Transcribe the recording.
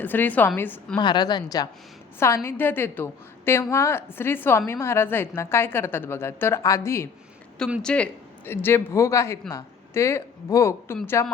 श्री स्वामी महाराजांच्या सानिध्यात येतो तेव्हा श्री स्वामी महाराज आहेत ना काय करतात बघा, तर आधी तुमचे जे भोग आहेत ना ते भोग तुमच्या.